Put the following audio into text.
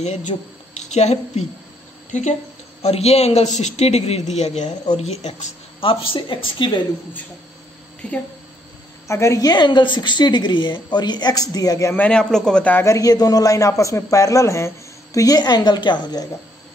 है जो क्या है P, ठीक है, और ये एंगल 60 डिग्री दिया गया है और ये x, आपसे x की वैल्यू पूछ रहा है, ठीक है। अगर ये एंगल 60 डिग्री है और ये x दिया गया, मैंने आप लोग को बताया अगर ये दोनों लाइन आपस में पैरेलल हैं तो ये एंगल क्या हो जाएगा?